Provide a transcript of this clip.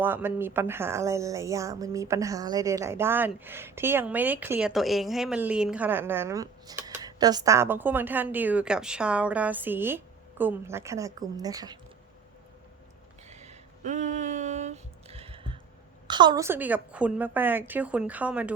อะมันมีปัญหาอะไรหลาย ๆ อย่าง มันมีปัญหาอะไรหลาย ๆ ด้าน ที่ยังไม่ได้เคลียร์ตัวเองให้มัน clean ขนาดนั้น The Star บางคู่บางท่านดีลกับชาวราศีกุมภ์ลัคนากุมภ์นะคะ เขารู้สึกดีกับคุณมาก ๆ ที่คุณเข้ามาดู